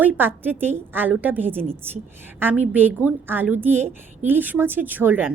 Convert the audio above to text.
ওই পাত্রেতেই আলুটা ভেজে নিচ্ছি। আমি বেগুন আলু দিয়ে ইলিশ মাছের ঝোল রান্না।